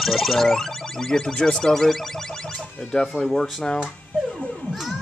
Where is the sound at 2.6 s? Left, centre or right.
Centre.